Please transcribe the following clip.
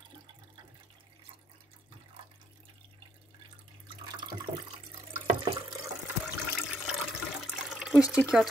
Пусть текет.